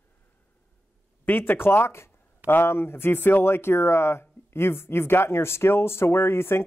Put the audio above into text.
Beat the clock. If you feel like you've gotten your skills to where you think